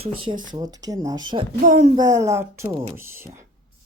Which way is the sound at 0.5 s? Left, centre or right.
Centre.